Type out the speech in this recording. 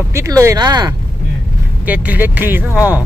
Tít lời nè. Cái gì thôi hả?